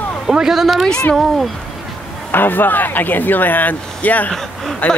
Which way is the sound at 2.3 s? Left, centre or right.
Left.